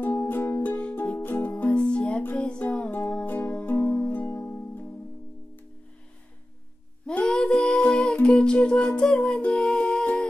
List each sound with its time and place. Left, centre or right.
0.0 s music: left
4.3 s music: left
7.1 s music: centre